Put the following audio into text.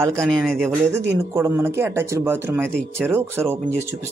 Balcony అనేది ఇవ్వలేదు. దీనికి కూడా మనకి అటాచ్డ్ బాత్రూమ్ అయితే ఇచ్చారు. ఒకసారి ఓపెన్ చేసి చూపిస్తాను.